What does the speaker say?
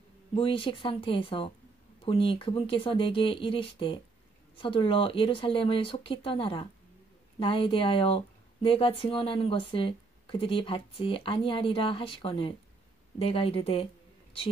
무의식 상태에서 보니 그분께서 내게 이르시되 서둘러 예루살렘을 속히 떠나라. 나에 대하여 네가 증언하는 것을 그들이 받지 아니하리라 하시거늘 내가 이르되.